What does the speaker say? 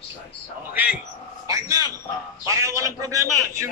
Okay. Partner, para walang problema.